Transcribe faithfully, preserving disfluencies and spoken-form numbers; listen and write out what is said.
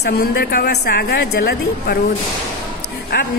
समुद्र का हुआ सागर, जलधि, परोद। अब।